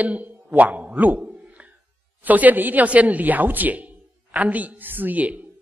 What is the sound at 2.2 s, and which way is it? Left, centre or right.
A man's voice, right.